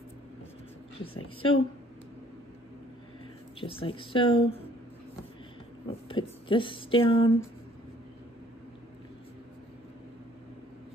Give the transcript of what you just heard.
Just like so. Just like so. We'll put this down.